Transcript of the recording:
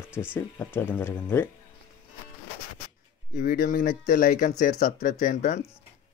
చేసి కట్ చేయడం జరిగింది. ఈ వీడియో మీకు నచ్చితే like and share, subscribe చేయండి ఫ్రెండ్స్.